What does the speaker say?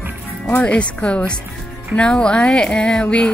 All is closed. Now we